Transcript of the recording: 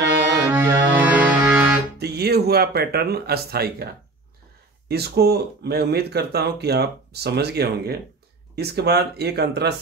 क्या। तो ये हुआ पैटर्न अस्थाई का। इसको मैं उम्मीद करता हूं कि आप समझ गए होंगे। इसके बाद एक अंतरा।